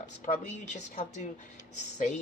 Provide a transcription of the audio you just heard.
Probably you just have to say